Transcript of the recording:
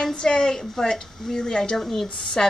Wednesday, but really I don't need 7.